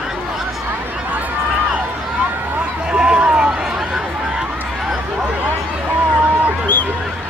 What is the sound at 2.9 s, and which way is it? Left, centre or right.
Run, centre.